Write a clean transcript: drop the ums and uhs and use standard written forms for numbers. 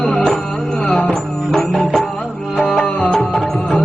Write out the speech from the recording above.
ಮನುಜ.